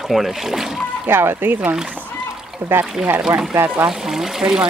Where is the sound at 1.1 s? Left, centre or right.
Right.